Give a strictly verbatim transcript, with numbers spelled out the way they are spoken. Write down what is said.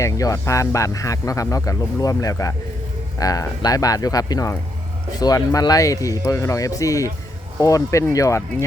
งยอดผ่านบ้านฮักเนาะครับเนาะก็รวมๆแล้วก็ อ่าหลายบาทอยู่ครับพี่น้อง ส่วนมาไล่ที่พ่อแม่พี่น้อง FC โอนเป็นยอด